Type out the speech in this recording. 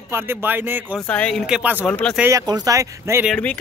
प्रदीप भाई ने कौन सा है, इनके पास वन प्लस है या कौन सा है? नहीं, रेडमी।